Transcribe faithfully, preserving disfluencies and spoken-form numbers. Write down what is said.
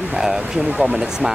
ខ្ញុំក៏មិននឹកស្មាន។